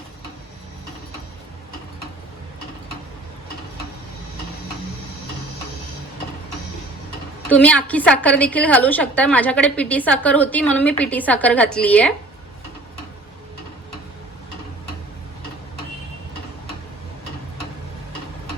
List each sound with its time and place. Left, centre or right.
7.5 s a woman's voice: centre